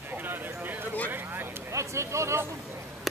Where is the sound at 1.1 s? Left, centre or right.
Right.